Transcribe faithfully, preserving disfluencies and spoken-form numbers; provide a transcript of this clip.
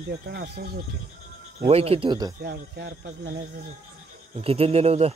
देताना असंच होते. वय किती होतं? चार चार पाच महिन्याचंच होतं. किती दिलं होतं?